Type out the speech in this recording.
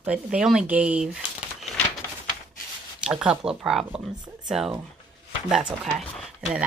But they only gave a couple of problems, so that's okay. And then